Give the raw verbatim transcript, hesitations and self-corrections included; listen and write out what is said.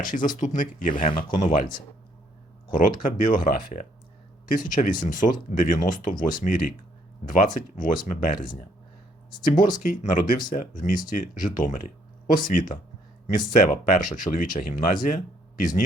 Перший заступник Євгена Коновальця. Коротка біографія. тисяча вісімсот дев'яносто восьмий рік, двадцять восьме березня. Сціборський народився в місті Житомирі. Освіта. Місцева перша чоловіча гімназія, пізніше.